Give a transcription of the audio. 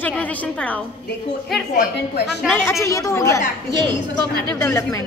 Acquisition पढ़ाओ। देखो, फिर से। Important question. नहीं, अच्छा, ये तो हो गया, ये कॉग्निटिव डेवलपमेंट।